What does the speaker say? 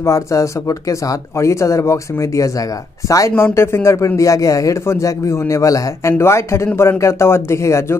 वाट charger support के साथ और ये चार्जर बॉक्स में दिया जाएगा। Side mounted fingerprint दिया गया है, हेडफोन जैक भी होने वाला है। एंड्रॉइड 13 पर रन करता हुआ दिखेगा, जो।